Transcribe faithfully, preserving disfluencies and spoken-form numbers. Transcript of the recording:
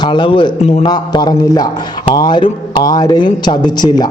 കളവ് നുണ പറഞ്ഞില്ല. ആരും ആരെയും ചതിച്ചില്ല.